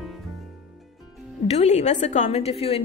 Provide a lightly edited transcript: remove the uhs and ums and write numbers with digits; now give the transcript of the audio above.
Do leave us a comment if you